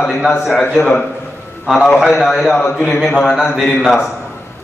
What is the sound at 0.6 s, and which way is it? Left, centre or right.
Speech, left.